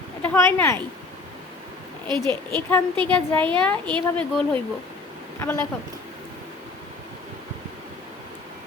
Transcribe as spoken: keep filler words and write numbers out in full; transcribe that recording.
এটা হয় নাই। এই যে এখান থেকে যাইয়া এভাবে গোল হইব। আবার লেখো।